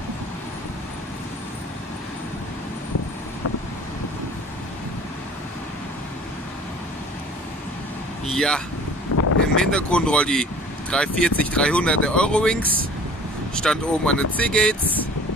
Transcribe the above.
Ja, im Hintergrund rollt die 340-300 der Eurowings, stand oben an den C-Gates.